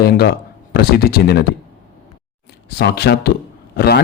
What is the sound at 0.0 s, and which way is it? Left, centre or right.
A man's voice, left.